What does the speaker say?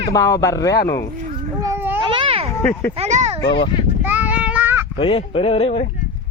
మామ బర్రే అను. ఓ, ఓ. ఒరే ఒరే ఒరే ఒరే.